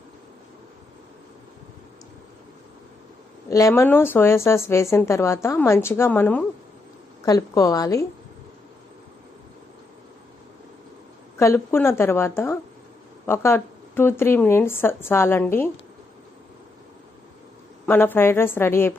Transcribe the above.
Lemon soya sauce వేసిన తర్వాత మంచిగా మనము కలుపుకోవాలి. కలుపుకున్న తర్వాత ఒక 2-3 మినిట్స్ చాలండి, మన fried rice ready అయిపోతుంది.